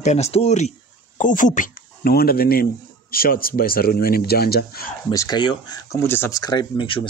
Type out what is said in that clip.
Peana story kwa ufupi. No wonder the name Shots by Saruni. Wewe ni mjanja, umeshika hiyo. Kama huja subscribe, make sure.